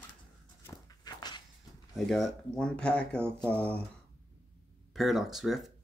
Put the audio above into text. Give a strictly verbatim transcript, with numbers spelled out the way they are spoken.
I got one pack of uh, Paradox Rift.